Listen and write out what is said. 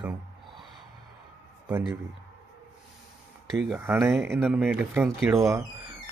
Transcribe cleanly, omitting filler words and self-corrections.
کان 25، ٺيڪ آ. هاڻي انهن ۾ ڊفرنس ڪهڙو آ؟